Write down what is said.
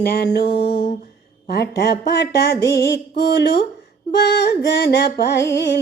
పటపట దిక్కులు బగన.